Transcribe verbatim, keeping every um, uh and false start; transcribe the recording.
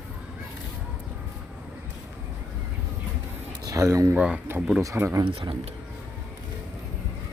자연과 더불어 살아가는 사람들.